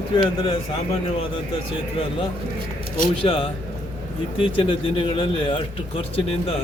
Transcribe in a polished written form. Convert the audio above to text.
ಸೇತುವೆ ಅಂದರೆ ಸಾಮಾನ್ಯವಾದಂಥ ಸೇತುವೆ ಅಲ್ಲ. ಬಹುಶಃ ಇತ್ತೀಚಿನ ದಿನಗಳಲ್ಲಿ ಅಷ್ಟು ಖರ್ಚಿನಿಂದ.